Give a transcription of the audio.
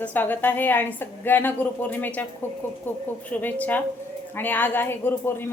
स्वागत आहे आणि सगळ्यांना गुरुपौर्णिमेच्या खूप खूप खूप खूप शुभेच्छा. आणि आज आहे गुरुपौर्णिमा.